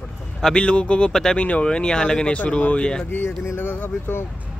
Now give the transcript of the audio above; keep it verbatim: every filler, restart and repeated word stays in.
अभी लोगों को पता भी नहीं होगा यहाँ लगने शुरू हुई है। लगी है कि नहीं लगा अभी तो।